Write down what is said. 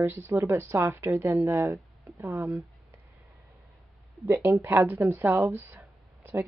It's a little bit softer than the ink pads themselves. So I